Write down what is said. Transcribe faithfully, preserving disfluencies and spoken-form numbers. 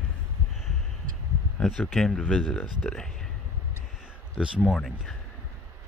That's who came to visit us today. This morning.